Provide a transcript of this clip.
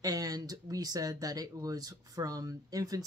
And we said that it was from infancy.